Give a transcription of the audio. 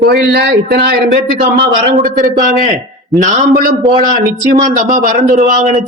கோயில்ல இத்தனாயிரம் பேர்த்துக்கு அம்மா வரம் கொடுத்திருக்காங்க, நாமளும் போலாம், நிச்சயமா அந்த அம்மா வரம் தருவாங்கன்னு.